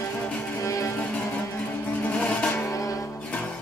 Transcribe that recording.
(no speech)